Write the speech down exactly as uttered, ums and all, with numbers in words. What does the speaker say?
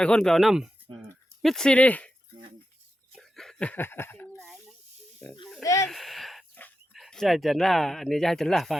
คนไปเอาน้ำ มิดซีรี ยายจันล่าอันนี้ยายจันล่าฟ้า